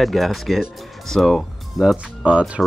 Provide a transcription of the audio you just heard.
Head gasket. So that's a